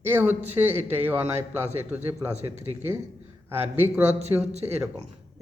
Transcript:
এ হচ্ছে এটা a one I plus a two j plus a three k, R B cross C হচ্ছে এরকম।